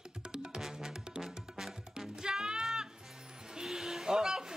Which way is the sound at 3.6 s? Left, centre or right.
Centre.